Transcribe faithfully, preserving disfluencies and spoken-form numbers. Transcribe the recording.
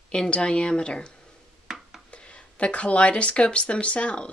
in diameter. The kaleidoscopes themselves.